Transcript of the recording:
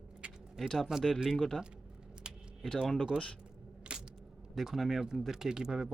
এটা আপনাদের লিঙ্গটা, এটা অন্ডকোষ। দেখুন আমি আপনাদেরকে কিভাবে।